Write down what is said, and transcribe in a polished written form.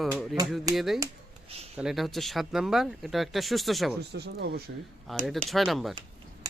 Review দিয়ে দেই। তাহলে এটা হচ্ছে 7 নাম্বার, এটা একটা সুস্থ সবল। সুস্থ সবল অবশ্যই। আর এটা 6 নাম্বার।